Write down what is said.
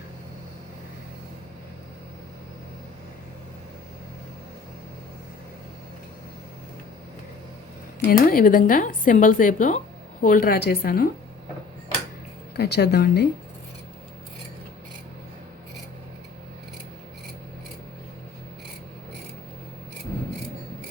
నేను ఈ విధంగా సింబల్ షేప్లో హోల్ డ్రా చేశాను. కట్ చేద్దామండి.